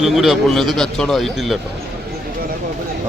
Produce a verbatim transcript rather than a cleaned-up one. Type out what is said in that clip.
കൂടി അപ്പോൾ ഇത് കച്ചവടം ആയിട്ടില്ല കേട്ടോ.